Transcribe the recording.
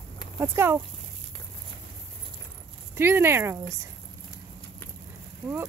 Let's go. Through the narrows. Whoop.